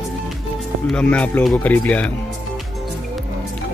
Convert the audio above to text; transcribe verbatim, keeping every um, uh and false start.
अब मैं आप लोगों को करीब ले आया हूँ।